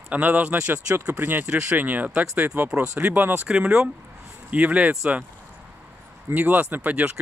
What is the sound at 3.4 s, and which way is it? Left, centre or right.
Speech, centre.